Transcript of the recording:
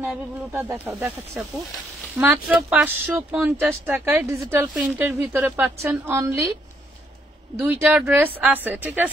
Navy ব্লুটা দেখাও, দেখাচ্ছি আপু। মাত্র 550 টাকায় ডিজিটাল প্রিন্টের ভিতরে পাচ্ছেন, অনলি দুইটা ড্রেস আছে, ঠিক আছে।